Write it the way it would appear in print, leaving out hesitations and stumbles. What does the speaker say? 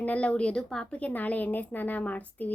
ಎಣ್ಣೆಲ್ಲ ಉರಿಯೋದು. ಪಾಪಗೆ ನಾಳೆ ಎಣ್ಣೆ ಸ್ನಾನ ಮಾಡಿಸ್ತೀವಿ.